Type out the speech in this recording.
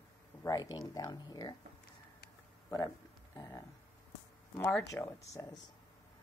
Writing down here. But Marjo, it says.